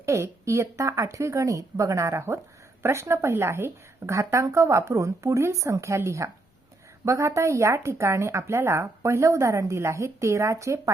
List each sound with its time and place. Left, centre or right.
0.0 s speech: right